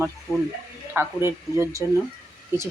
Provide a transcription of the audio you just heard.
ফুল ঠাকুরের পুজোর জন্য কিছু।